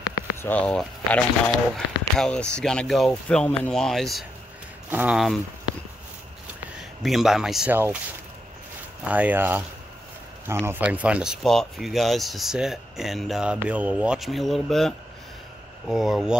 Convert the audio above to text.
So I don't know how this is gonna go filming wise. Being by myself, I don't know if I can find a spot for you guys to sit and be able to watch me a little bit or what.